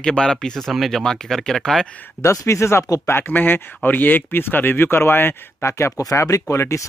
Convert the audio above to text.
के 12 पीसेस हमने जमा के करके रखा है। 10 पीसेस आपको पैक में है और ये एक पीस का रिव्यू करवाए हैं ताकि आपको फैब्रिक क्वालिटी।